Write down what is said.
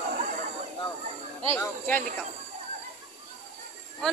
Hey, dyan ikaw.